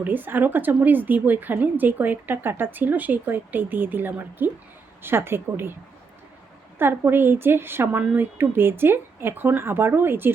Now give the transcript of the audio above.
আরও কাঁচামরিচ দিব এখানে, যেই কয়েকটা কাটা ছিল সেই কয়েকটাই দিয়ে দিলাম আর কি সাথে করে। তারপরে এই যে সামান্য একটু ভেজে এখন আবারও এই যে।